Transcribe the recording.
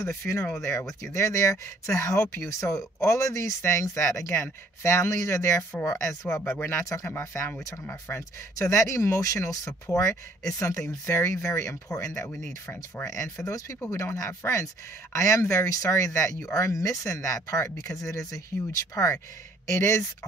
The funeral there with you. They're there to help you. So all of these things that, again, families are there for as well, but we're not talking about family, we're talking about friends. So that emotional support is something very, very important that we need friends for. And for those people who don't have friends, I am very sorry that you are missing that part, because it is a huge part. It is.